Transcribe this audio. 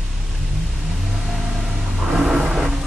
(no speech)